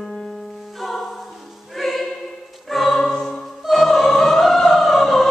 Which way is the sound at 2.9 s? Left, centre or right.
Centre.